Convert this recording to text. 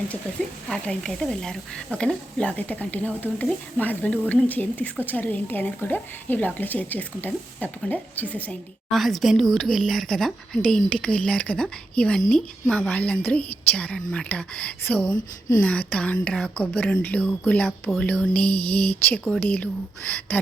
అని చెప్పేసి ఆ ట్రైన్కి అయితే వెళ్ళారు. ఓకేనా, బ్లాగ్ అయితే కంటిన్యూ అవుతూ ఉంటుంది. మా హస్బెండ్ ఊరు నుంచి ఏం తీసుకొచ్చారు ఏంటి అనేది కూడా ఈ బ్లాగ్లో షేర్ చేసుకుంటాను, తప్పకుండా చూసేసేయండి. మా హస్బెండ్ ఊరు వెళ్ళారు కదా, అంటే ఇంటికి వెళ్ళారు కదా, ఇవన్నీ మా వాళ్ళందరూ ఇచ్చారనమాట. సో తాండ్ర, కొబ్బరుండ్లు, గులాబీ పూలు, నెయ్యి, చెకోడీలు.